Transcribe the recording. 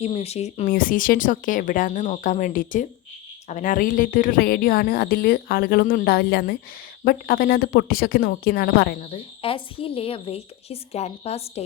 ഈ മ്യൂസീഷ്യൻസൊക്കെ എവിടെയാണെന്ന് നോക്കാൻ വേണ്ടിയിട്ട്. അവനറിയില്ല ഇതൊരു റേഡിയോ ആണ്, അതിൽ ആളുകളൊന്നും ഉണ്ടാവില്ല എന്ന്. ബട്ട് അവനത് പൊട്ടിച്ചൊക്കെ നോക്കിയെന്നാണ് പറയുന്നത്. As he lay awake, his grandpa's.